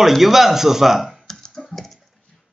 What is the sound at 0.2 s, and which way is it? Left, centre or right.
Speech, centre.